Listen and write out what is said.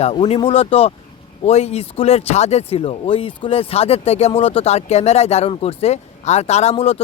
উনি মূলত ওই স্কুলের ছাদে ছিল, ওই স্কুলের ছাদের থেকে মূলত তার ক্যামেরায় ধারণ করছে। আর তারা মূলত।